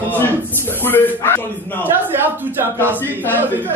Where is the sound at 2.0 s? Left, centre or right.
Right.